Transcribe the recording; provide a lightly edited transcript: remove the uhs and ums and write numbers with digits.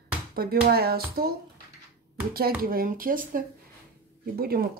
Побивая стол, вытягиваем тесто и будем